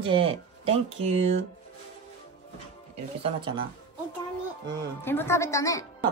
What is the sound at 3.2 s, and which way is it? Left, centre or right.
Speech, centre.